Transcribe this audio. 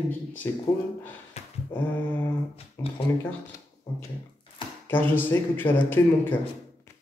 C'est cool. On prend mes cartes? Ok. Car je sais que tu as la clé de mon cœur.